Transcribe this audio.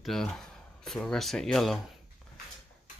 The fluorescent yellow.